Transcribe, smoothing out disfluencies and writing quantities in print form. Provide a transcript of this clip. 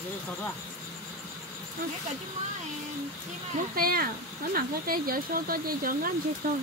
Muab qe, muab mam qe qe cov sau ko ces cov nqaj ntseg tog.